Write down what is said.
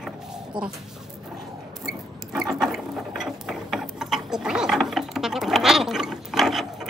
Gì đây? Ít quá này. Nó còn không ra này.